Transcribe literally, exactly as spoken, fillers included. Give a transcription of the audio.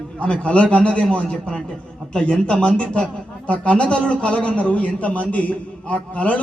ఆమె కలలు కన్నదేమో అని చెప్పనంటే అట్లా ఎంతమంది త- త- కన్నతల్లులు కలగన్నారు, ఎంతమంది ఆ కలలు.